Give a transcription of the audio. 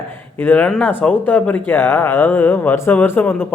இதில் என்ன south Africa, அதாவது வருஷ வருஷம் வந்து.